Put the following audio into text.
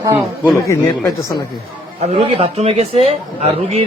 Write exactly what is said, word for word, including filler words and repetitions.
বলো। কি নেট পাইতেছে নাকি? আর রুগী বাথরুমে গেছে আর রুগীর।